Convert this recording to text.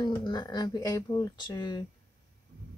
And I'll be able to.